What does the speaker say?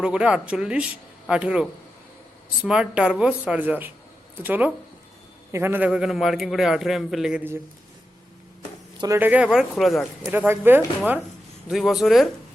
করে 4818 smart turbo charger. তো চলো, এখানে দেখো, এখানে মার্কিং করে 18 অ্যাম্পের লিখে দিয়েছে। চলো, এটাকে এবার খোলা যাক। এটা থাকবে তোমার 2 বছরের।